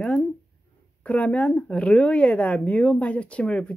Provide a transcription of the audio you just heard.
그러면 르에다 미음 받침을.